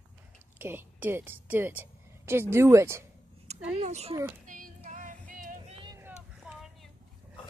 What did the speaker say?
Okay, do it. Do it. Just do it. I'm not sure.